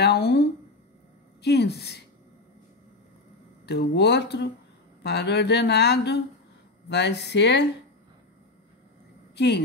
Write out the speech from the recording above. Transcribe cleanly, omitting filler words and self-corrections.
1, 15. Então, o outro par ordenado vai ser 15.